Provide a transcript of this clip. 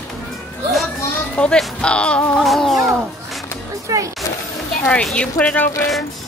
Hold it. Oh. That's right. All right, you put it over.